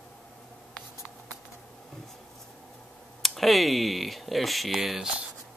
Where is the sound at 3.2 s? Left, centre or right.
Centre.